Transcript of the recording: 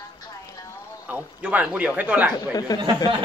เอาอยู่บ้านผู้เดียวแค่ตัวล้างถ้วยอยู่